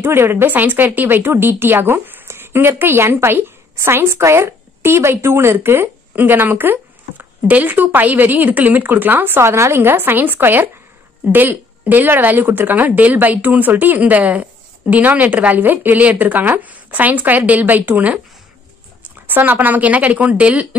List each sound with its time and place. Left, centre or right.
0.0 s a woman's voice: right
19.2 s a woman's voice: right